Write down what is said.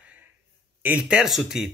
E il terzo titolo.